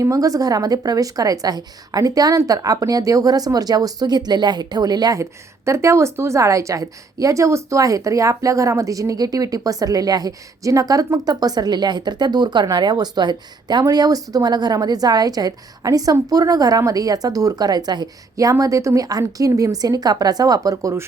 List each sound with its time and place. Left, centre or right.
0.0 s a woman's voice: right
5.1 s a woman's voice: right
13.8 s a woman's voice: right
18.6 s a woman's voice: right